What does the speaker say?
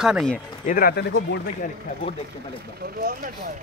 नहीं है। इधर आते हैं, देखो बोर्ड में क्या लिखा है, बोर्ड देखते हैं पहले एक बार।